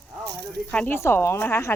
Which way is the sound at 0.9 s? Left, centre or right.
Left.